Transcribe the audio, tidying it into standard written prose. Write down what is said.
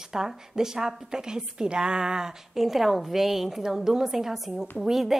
Tá? Deixar a pepeca respirar, entrar um vento, então durma sem calcinha. O ideal.